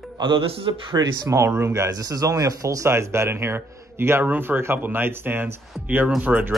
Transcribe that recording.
Although this is a pretty small room, guys. This is only a full-size bed in here. You got room for a couple nightstands. You got room for a